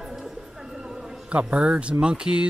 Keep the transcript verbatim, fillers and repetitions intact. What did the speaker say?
Got birds and monkeys.